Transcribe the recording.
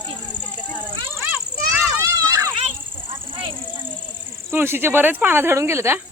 तुळशीचे बरेच पानं झडून गेले त्या.